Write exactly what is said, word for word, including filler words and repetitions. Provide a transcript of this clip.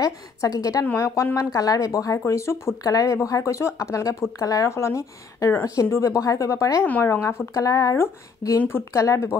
চাকিকেইটাত মই অকণমান কালাৰ ব্যৱহাৰ কৰিছোঁ, ফুড কালাৰ ব্যৱহাৰ কৰিছোঁ। আপোনালোকে ফুড কালাৰৰ সলনি সেন্দুৰ ব্যৱহাৰ কৰিব পাৰে। মই ৰঙা ফুড কালাৰ আৰু green food colour ব্যৱহাৰ।